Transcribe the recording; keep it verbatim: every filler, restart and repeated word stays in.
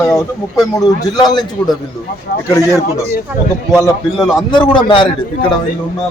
కావచ్చు, ముప్పై మూడు జిల్లాల నుంచి కూడా వీళ్ళు ఇక్కడ చేరుకున్నారు. ఒక వాళ్ళ పిల్లలు అందరూ కూడా మ్యారీడ్. ఇక్కడ వీళ్ళు ఉన్న.